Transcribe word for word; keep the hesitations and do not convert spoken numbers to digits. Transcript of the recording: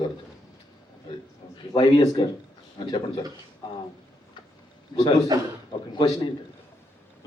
గారితో అది. వైవిఎస్ గారు. ఆ, చెప్పండి సార్. గుడ్. క్వశ్చన్ ఏంటంటే?